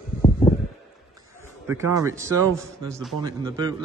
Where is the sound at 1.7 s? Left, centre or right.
Centre.